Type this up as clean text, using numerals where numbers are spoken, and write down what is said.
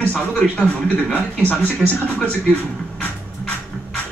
सालों का रिश्ता हम दोनों के दरमियान इतनी आसानी से कैसे खत्म कर सकती हो तुम?